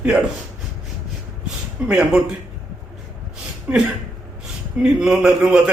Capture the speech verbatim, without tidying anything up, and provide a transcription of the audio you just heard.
ఏడు మీ అమ్ముంటే నిన్ను నన్ను.